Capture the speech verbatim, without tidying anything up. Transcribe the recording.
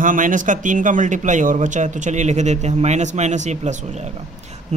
Minus का तीन का मल्टीप्लाई और बचा है, तो चलिए लिख देते हैं, माइनस माइनस ये प्लस हो जाएगा।